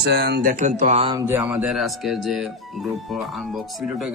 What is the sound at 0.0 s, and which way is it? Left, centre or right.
Speech, right.